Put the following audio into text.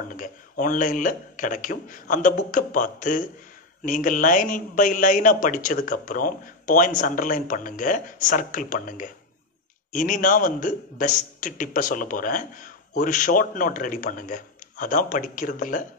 பண்ணுங்கள். ஆன்லைனில் கிடைக்கும். அந்த புக்கை பார்த்து நீங்கள் லைன் பை லைனாக படித்ததுக்கப்புறம் பாயிண்ட்ஸ் அண்டர்லைன் பண்ணுங்கள், சர்க்கிள் பண்ணுங்கள். இனி நான் வந்து பெஸ்ட்டு டிப்பை சொல்ல போகிறேன். ஒரு short note ready பண்ணுங்கள். அதான் படிக்கிறதுல.